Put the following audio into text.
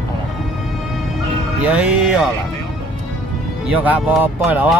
Ya iyalah. Ya gak apa-apa lah.